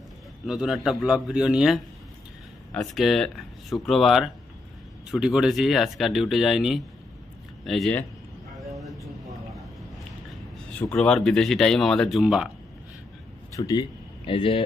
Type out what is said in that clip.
নতুন একটা blog video নিয়ে। আজকে শুক্রবার ছুটি করেছি, আজকে আর ডিউটি যাইনি। এই যে শুক্রবার বিদেশি টাইম, আমাদের জুম্বা ছুটি। এই যে।